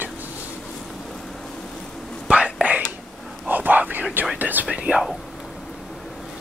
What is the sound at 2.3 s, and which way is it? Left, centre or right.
Whispering, right.